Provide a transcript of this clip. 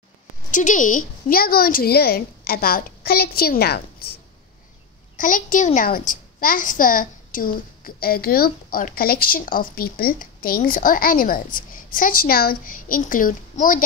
Today we are going to learn about collective nouns. Collective nouns refer to a group or collection of people, things or animals. Such nouns include more